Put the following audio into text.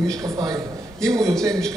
משקפיים. אם הוא יוצא עם משקפיים.